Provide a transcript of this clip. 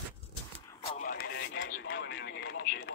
Talking about any games, you in any game.